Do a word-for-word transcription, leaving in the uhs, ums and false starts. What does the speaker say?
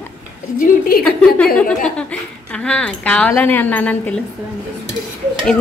Duty. ఆహా, కావాలని అన్నానని తెలుస్తుంది. ఇది.